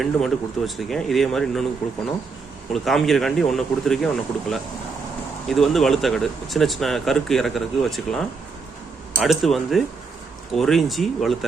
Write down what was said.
ரெண்டு மட்டும் கொடுத்து வச்சுருக்கேன். இதே மாதிரி இன்னொன்று கொடுக்கணும். உங்களுக்கு காமிக்கிறக்காண்டி ஒன்று கொடுத்துருக்கேன், ஒன்று கொடுக்கல. இது வந்து வழுத்தகடு, சின்ன சின்ன கருக்கு இறக்குறதுக்கு வச்சுக்கலாம். அடுத்து வந்து 1 இன்ச்சி வழுத்த.